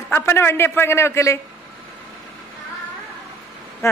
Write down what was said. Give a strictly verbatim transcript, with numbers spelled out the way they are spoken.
അപ്പന്റെ വണ്ടി എപ്പോ എങ്ങനെ വെക്കല്?